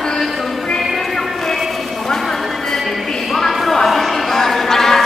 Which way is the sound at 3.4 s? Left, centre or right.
Centre.